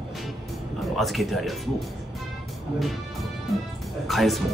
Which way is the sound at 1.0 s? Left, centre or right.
Centre.